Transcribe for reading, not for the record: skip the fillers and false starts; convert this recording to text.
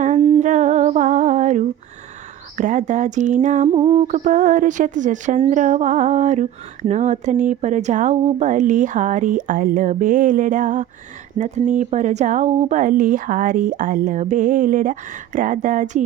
ચંદ્રવારું, રાધાજીના મુખ પર શત ચંદ્રવારું. નથની પર જાઉં બલિહારી અલબેલડા, નથની પર જાઉં બલિહારી અલબેલડા, રાધાજી.